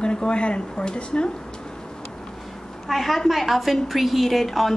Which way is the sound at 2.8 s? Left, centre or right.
Centre.